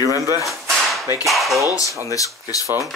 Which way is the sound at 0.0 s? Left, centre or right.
Right.